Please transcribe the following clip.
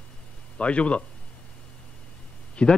大丈夫だ。左。